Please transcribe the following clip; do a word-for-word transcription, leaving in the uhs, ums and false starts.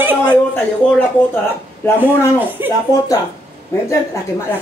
Caballota, llegó la pota, la, la mona no, la pota. ¿Me entiendes? La que, la